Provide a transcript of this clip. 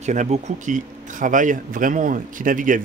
Il y en a beaucoup qui travaillent vraiment, qui naviguent à vue.